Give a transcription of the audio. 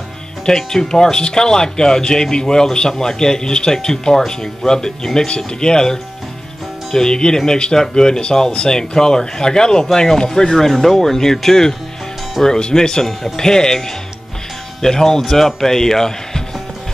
Take two parts. It's kind of like JB Weld or something like that. You just take two parts and you rub it, you mix it together till you get it mixed up good and it's all the same color. I got a little thing on my refrigerator door in here too where it was missing a peg that holds up a